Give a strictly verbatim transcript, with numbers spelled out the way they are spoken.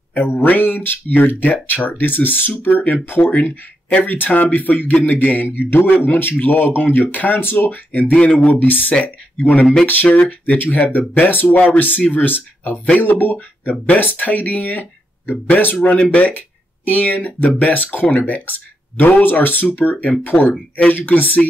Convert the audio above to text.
Arrange your depth chart. This is super important every time before you get in the game. You do it once you log on your console, and then it will be set. You wanna make sure that you have the best wide receivers available, the best tight end, the best running back, and the best cornerbacks. Those are super important. As you can see,